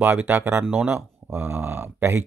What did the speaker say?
භාවිතා කරන්න ඕන.